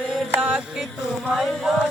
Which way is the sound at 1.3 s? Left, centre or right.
Centre.